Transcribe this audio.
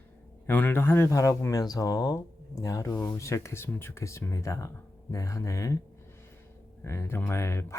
네, 오늘도 하늘 바라보면서 하루 시작했으면 좋겠습니다. 네, 하늘 정말.